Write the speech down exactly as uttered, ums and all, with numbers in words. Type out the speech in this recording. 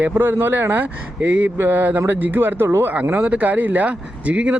Paper വരുന്ന പോലെയാണ് ഈ ഏ, നമ്മുടെ ജിഗ് വരത്തുള്ളൂ. അങ്ങനെ വന്നിട്ട് കാര്യമില്ല. ജിഗ് ഇങ്ങനെ.